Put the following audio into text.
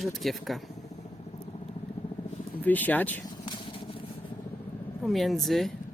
Rzodkiewka. Wysiać pomiędzy